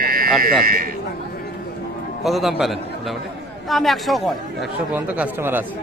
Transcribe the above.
8 দাঁত। কত দাম পেলেন মোটামুটি? দাম 100 কয়। 100 পর্যন্ত কাস্টমার আছে।